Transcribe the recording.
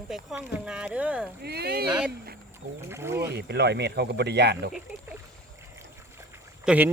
ไปคล้องข้างหน้าเด้อ4 เมตร โอ้ยเป็น100 เมตรเขาก็บริยานดอก เจ้าเห็น